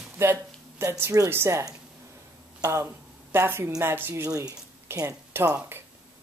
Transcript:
That's really sad. Baphomet usually can't talk.